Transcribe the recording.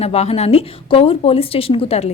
వాహనాన్ని కోవూరు పోలీస్ స్టేషన్కు తరలించారు.